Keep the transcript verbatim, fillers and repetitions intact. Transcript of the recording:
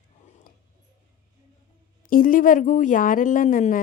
ಇಲ್ಲಿವರೆಗೂ ಯಾರೆಲ್ಲ ನನ್ನ.